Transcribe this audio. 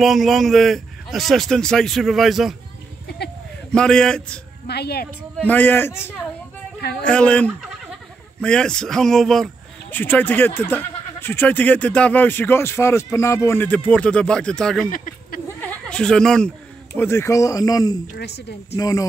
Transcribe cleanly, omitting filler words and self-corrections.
Long, the assistant site supervisor. Mariette. Mayette. Mayette. Ellen. Mayette's hungover. She tried to get to Davao. She got as far as Panabo and they deported her back to Tagum. She's a non, what do they call it? A non resident. No.